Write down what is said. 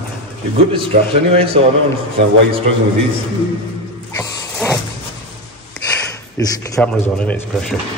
You're good with straps anyway, so I don't understand why you're struggling with these. His camera's on and it's pressure.